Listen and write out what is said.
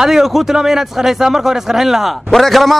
Adiga kuu tilmaamay inaad isqarxisaa marka hore isqarxin lahaa. Waree kalamaan.